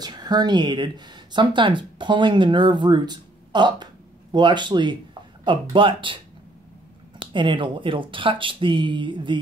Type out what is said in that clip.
Herniated, sometimes pulling the nerve roots up will actually abut, and it'll touch the